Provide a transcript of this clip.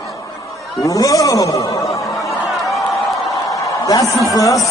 Whoa! That's the first.